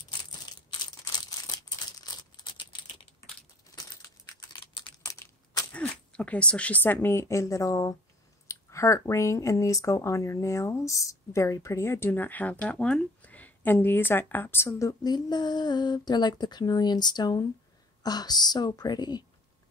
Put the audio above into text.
Okay, so she sent me a little heart ring, and these go on your nails. Very pretty. I do not have that one. And these I absolutely love. They're like the chameleon stone. Oh, so pretty.